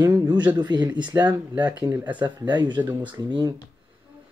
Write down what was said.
يوجد فيه الإسلام، لكن للأسف لا يوجد مسلمين.